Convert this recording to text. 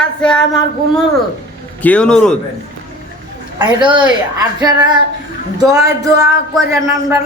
আছে আমার অনুরোধ। কি অনুরোধ? এটাই আপনারা দোয়া দোয়া করেন আমরা।